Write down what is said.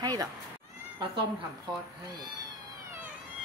ให้เหรอ ป้าส้มทำทอดให้